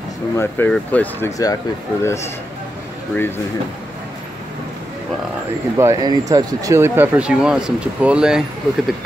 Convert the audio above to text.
It's one of my favorite places exactly for this reason here. Wow, you can buy any types of chili peppers you want, some chipotle. Look at the